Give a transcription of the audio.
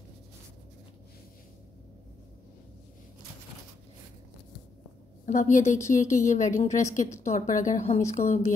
अब आप ये देखिए कि ये वेडिंग ड्रेस के तौर पर अगर हम इसको।